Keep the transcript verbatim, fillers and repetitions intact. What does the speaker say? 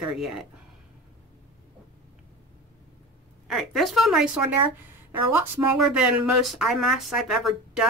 There yet. Alright, those feel nice on there. They're a lot smaller than most eye masks I've ever done.